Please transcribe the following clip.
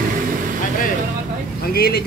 Ay, pre. Ang gilid.